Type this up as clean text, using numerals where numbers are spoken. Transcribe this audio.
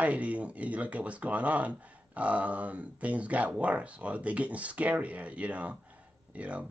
And you look at what's going on, things got worse, or they're getting scarier.